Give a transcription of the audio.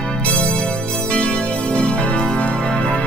(no speech)